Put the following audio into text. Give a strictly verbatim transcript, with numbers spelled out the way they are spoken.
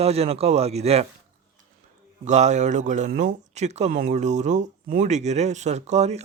ಚಿಂತಾಜನಕವಾಗಿದೆ. ಗಾಯಾಳುಗಳನ್ನು ಚಿಕ್ಕಮಗಳೂರು, ಮೂಡಿಗೆರೆ ಸರ್ಕಾರಿ.